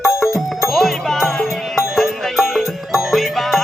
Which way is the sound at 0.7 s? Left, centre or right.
Centre.